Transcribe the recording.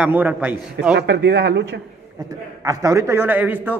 Amor al país. ¿Está perdida esa lucha? Hasta ahorita yo la he visto.